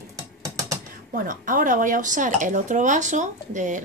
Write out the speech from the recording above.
Bueno, ahora voy a usar el otro vaso de